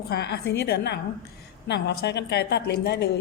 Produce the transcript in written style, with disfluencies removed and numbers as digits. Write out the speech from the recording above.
ลูกค้าอ่ะทีนี้เหลือหนัง หนังเราใช้กรรไกรตัดเล็มได้เลย